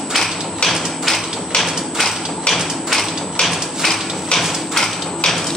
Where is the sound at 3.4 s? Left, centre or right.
Centre.